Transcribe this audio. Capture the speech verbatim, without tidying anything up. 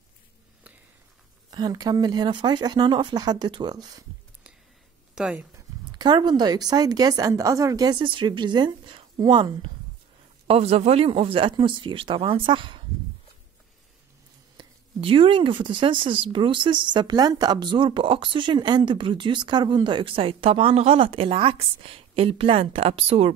هنكمل هنا خمسة، إحنا هنقف لحد اتناشر. طيب، carbon dioxide gas and other gases represent one of the volume of the atmosphere. طبعا صح. During photosynthesis process the plant absorb oxygen and produce carbon dioxide. طبعا غلط، العكس، ال plant absorb.